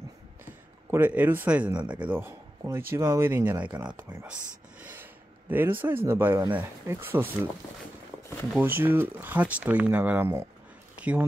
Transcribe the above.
これ L サイズなんだけど、この一番上でいいんじゃないかなと思います。で、L サイズの場合はね、エクソス58と言いながらも、基本